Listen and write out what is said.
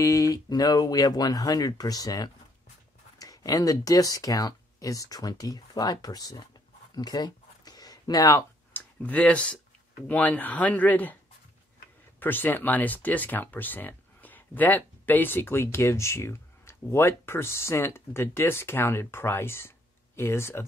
We know we have 100%, and the discount is 25%. Okay? Now, this 100% minus discount percent, that basically gives you what percent the discounted price is of.